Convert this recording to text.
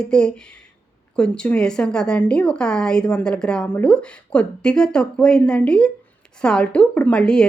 అయితే కొంచెం వేసాం కదండి, ఒక 500 గ్రాములు, కొద్దిగా తక్కువైందండి సాల్ట్. ఇప్పుడు మళ్ళీ.